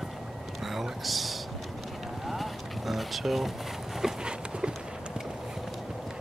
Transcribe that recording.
Alex. Nacho.